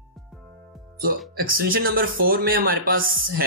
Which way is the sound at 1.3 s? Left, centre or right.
Right.